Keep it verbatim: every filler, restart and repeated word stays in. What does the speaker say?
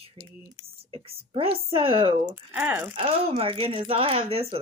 Treats. Espresso. Oh. Oh my goodness. I'll have this with